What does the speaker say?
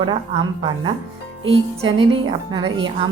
করা আম পান্না। এই চ্যানেলেই আপনারা এই আম।